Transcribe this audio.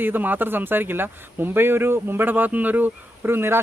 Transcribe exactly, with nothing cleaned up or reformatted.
ചെയ്ത് മാത്രം സംസാരിക്കില്ല. മുംബൈ ഒരു മുംബൈയുടെ ഭാഗത്തു നിന്നൊരു ഒരു നിരാശ.